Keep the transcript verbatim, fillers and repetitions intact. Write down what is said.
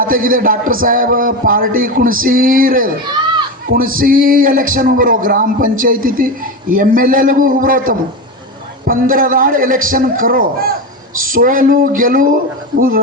आते किते डॉक्टर साहेब पार्टी कुणसी रे, कुणसी इलेक्शन उभरो, ग्राम पंचायती ती M L A लगू उभरो तम। पंधरा दाड़ इलेक्शन करो, सोलु गेलु।